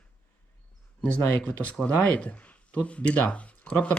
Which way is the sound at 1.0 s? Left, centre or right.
Left.